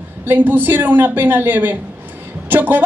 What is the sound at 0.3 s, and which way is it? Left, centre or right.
A woman's voice, right.